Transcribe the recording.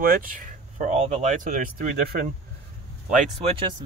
Switch for all the lights. So there's three different light switches.